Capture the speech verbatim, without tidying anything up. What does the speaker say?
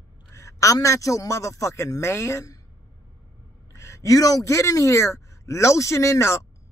I'm not your motherfucking man. You don't get in here lotioning up.